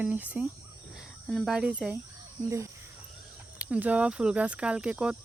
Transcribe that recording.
নিছি, মানে বাড়ি যাই। জবা ফুল গাছ কালকে কত।